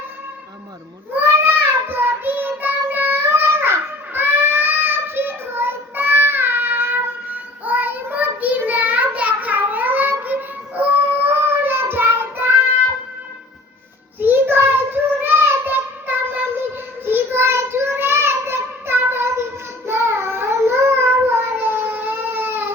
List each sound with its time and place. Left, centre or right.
1.1 s child singing: right
14.2 s child singing: right
21.2 s baby cry: right